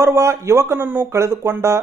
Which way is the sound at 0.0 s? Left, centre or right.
Right.